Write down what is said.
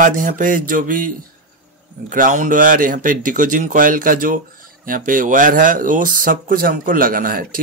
बाद यहाँ पे जो भी ग्राउंड वायर, यहाँ पे डिकोजिंग कॉइल का जो यहाँ पे वायर है वो सब कुछ हमको लगाना है।